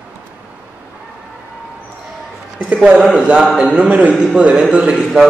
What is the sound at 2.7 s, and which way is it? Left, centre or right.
A man's voice, centre.